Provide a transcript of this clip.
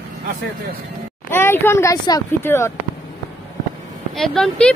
আছে, ইয়াতে আছে। এইখন গাইছ চাওক, ভিতৰত একদম টিপ।